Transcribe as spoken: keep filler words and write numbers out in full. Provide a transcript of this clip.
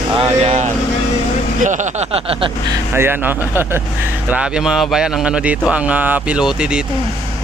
Ayan. Ayan oh. Grabe mga bayan ang ano dito, ang ah, pilote dito.